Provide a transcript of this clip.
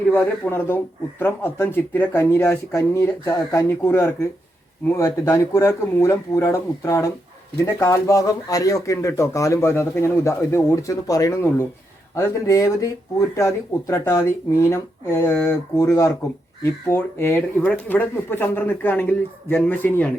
തിരുവാതിര, പുണർതവും, ഉത്രം, അത്തം, ചിത്തിര, കന്നിരാശി, കന്നിക്കൂറുകാർക്ക്, ധനുക്കൂറുകാർക്ക് മൂലം, പൂരാടം, ഉത്രാടം. ഇതിന്റെ കാൽഭാഗം അരയൊക്കെ ഉണ്ട് കേട്ടോ, കാലും ഭാഗം. അതൊക്കെ ഞാൻ ഇത് ഓടിച്ചെന്ന് പറയണമെന്നുള്ളൂ. അതുപോലെ തന്നെ രേവതി, പൂരിട്ടാതി, ഉത്രട്ടാതി, മീനം കൂറുകാർക്കും ഇപ്പോൾ ഇവിടെ ഇപ്പോൾ ചന്ദ്രൻ നിൽക്കുകയാണെങ്കിൽ ജന്മശനിയാണ്.